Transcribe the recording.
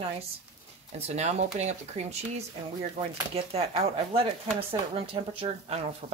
Nice. And so now I'm opening up the cream cheese and we are going to get that out. I've let it kind of sit at room temperature, I don't know, for about